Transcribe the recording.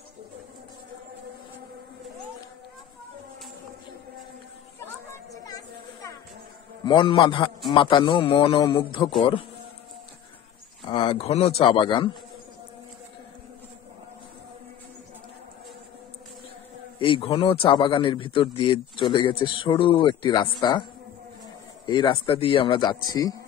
মন মাতানো, মনমুগ্ধকর ঘন চা বাগান। এই ঘন চা বাগানের ভিতর দিয়ে চলে গেছে সরু একটি রাস্তা। এই রাস্তা দিয়ে আমরা যাচ্ছি।